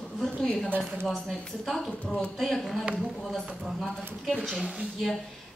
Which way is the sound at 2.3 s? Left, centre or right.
Centre.